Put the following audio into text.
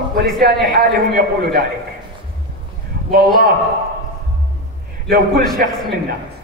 ولسان حالهم يقول ذلك. والله لو كل شخص منا.